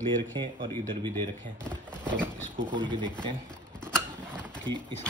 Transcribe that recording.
ले रखे हैं और इधर भी दे रखे हैं। तो इसको खोल के देखते हैं कि इस।